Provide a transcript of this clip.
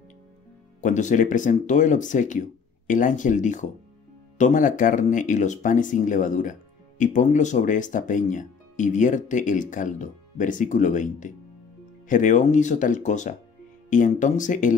Cuando se le presentó el obsequio, el ángel dijo: Toma la carne y los panes sin levadura, y ponlos sobre esta peña, y vierte el caldo. Versículo 20. Gedeón hizo tal cosa, y entonces el